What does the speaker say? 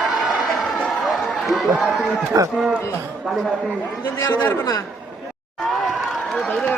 না।